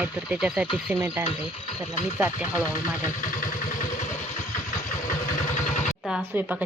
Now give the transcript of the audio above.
तर त्याच्यासाठी सिमेंट आणले. चला, मी जाते हळूहळू माझ्या. आता स्वयंपाकाची.